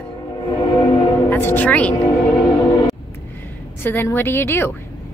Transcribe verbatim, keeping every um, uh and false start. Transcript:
That's a train. So then what do you do?